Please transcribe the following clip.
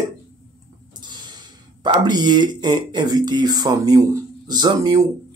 Pa bliye envite fanmi w, zanmi w.